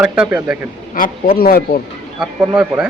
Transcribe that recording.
আরেকটা পেয়ার দেখেন। 8 পর 9 পর। 8 পর 9 পর, হ্যাঁ।